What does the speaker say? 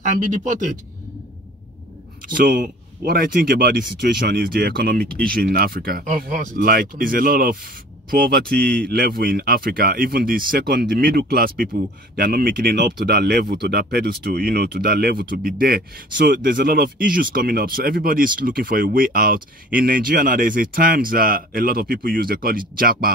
And be deported. So what I think about this situation is the economic issue in Africa. Of course. Like, is a lot of poverty level in Africa. Even the middle class people, they are not making it up to that level, to that pedestal, you know, to that level to be there. So there's a lot of issues coming up. So everybody is looking for a way out. In Nigeria now, there's a times that a lot of people use, they call it japa.